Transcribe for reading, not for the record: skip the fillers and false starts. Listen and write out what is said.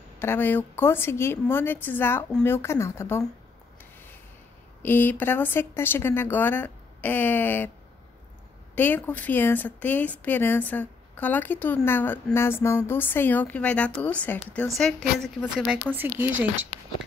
Para eu conseguir monetizar o meu canal, tá bom? E para você que tá chegando agora, tenha confiança, tenha esperança, coloque tudo nas mãos do Senhor que vai dar tudo certo. Tenho certeza que você vai conseguir, gente.